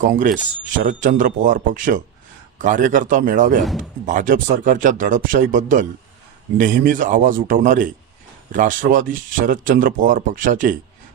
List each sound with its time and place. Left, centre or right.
0.0 s speech: right